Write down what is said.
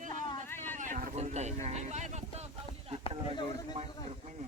4 ball झालेले आहेत. विठ्ठलवाडी रुक्मिणी.